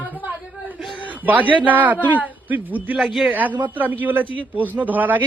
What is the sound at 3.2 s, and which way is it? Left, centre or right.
A man's voice, right.